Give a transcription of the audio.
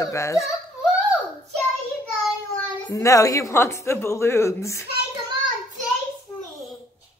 The best. No, he wants the balloons. Hey, come on, chase me.